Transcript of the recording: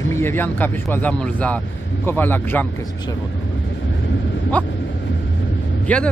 Żmijewianka wyszła za mąż za kowala Grzankę z Przewodowa. O! Jeden.